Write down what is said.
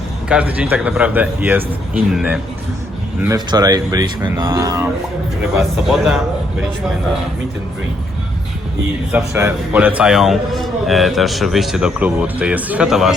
Każdy dzień tak naprawdę jest inny. My wczoraj byliśmy na... Wczoraj była sobota, byliśmy na Meet and Drink. I zawsze polecają też wyjście do klubu. Tutaj jest światowa.